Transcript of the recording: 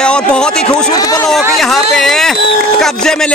और बहुत ही खूबसूरत ब्लॉक यहाँ पे कब्जे में।